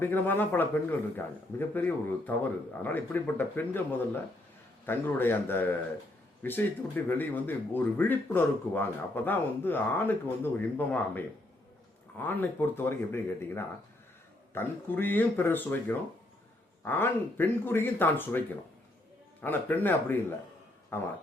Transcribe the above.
அப்படிங்கிற மாதிரிலாம் பல பெண்கள் இருக்காங்க. மிகப்பெரிய ஒரு தவறு இது. அதனால் இப்படிப்பட்ட பெண்கள் முதல்ல தங்களுடைய அந்த விஷயத்தை விட்டு வெளியே வந்து ஒரு விழிப்புணர்வுக்கு வாங்க. அப்போ தான் வந்து ஆணுக்கு வந்து ஒரு இன்பமாக அமையும். ஆணை பொறுத்த வரைக்கும் எப்படின்னு கேட்டிங்கன்னா, தன் குறியையும் பிறர் சுவைக்கணும், ஆண் பெண் குறியும் தான் சுவைக்கணும். ஆனால் பெண்ணை அப்படி இல்லை. ஆமாம்.